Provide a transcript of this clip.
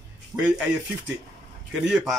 Wei ɛyɛ 50. Hwɛ ne yie paa.